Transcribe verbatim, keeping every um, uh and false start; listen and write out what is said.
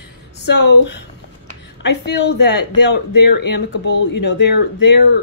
So I feel that they're, they're amicable, you know, they're, they're